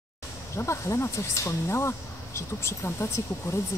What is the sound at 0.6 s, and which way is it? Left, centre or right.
Speech, left.